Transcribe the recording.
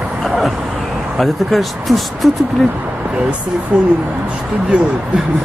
А ты такая, что ты, блядь? Я с айфоном что делать?